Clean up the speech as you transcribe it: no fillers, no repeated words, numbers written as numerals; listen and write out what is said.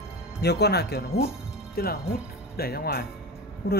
Nhiều con là kiểu nó hút, tức là hút đẩy ra ngoài, hút.